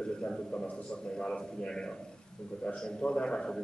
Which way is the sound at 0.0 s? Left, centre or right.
Centre.